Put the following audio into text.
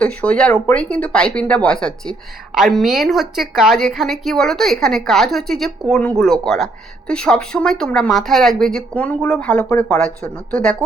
তো সোজার ওপরেই কিন্তু পাইপিংটা বসাচ্ছি। আর মেন হচ্ছে কাজ এখানে কি বলো তো, এখানে কাজ হচ্ছে যে কোণগুলো করা। তো সব সময় তোমরা মাথায় রাখবে যে কোণগুলো ভালো করে করার জন্য। তো দেখো।